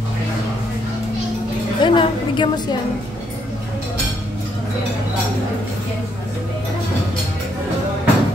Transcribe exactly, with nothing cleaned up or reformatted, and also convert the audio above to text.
Ayun na, bigyan mo si ano.